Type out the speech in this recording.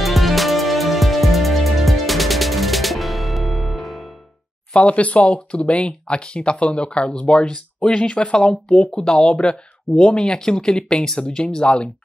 Fala pessoal, tudo bem? Aqui quem está falando é o Carlos Borges. Hoje a gente vai falar um pouco da obra O Homem e Aquilo que Ele Pensa, do James Allen.